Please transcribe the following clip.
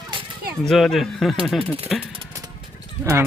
જો જો.